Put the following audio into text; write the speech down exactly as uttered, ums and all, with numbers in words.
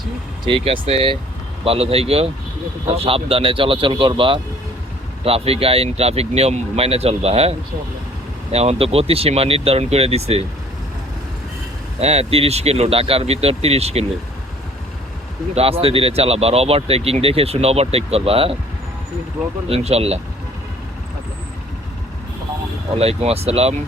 ঠিক আছে, ভালো থাইকো আর সাবধানে চলাচল করবা, ট্রাফিক আইন ট্রাফিক নিয়ম মাইনে চলবা। হ্যাঁ, এখন তো গতিসীমা নির্ধারণ করে দিছে, হ্যাঁ তিরিশ কিলো, ঢাকার ভিতর তিরিশ কিলো। একটু আস্তে ধীরে চালাবা আর ওভারটেকিং দেখে শুনে ওভারটেক করবা। হ্যাঁ, ইনশাল্লাহ। ওয়ালাইকুম আসসালাম।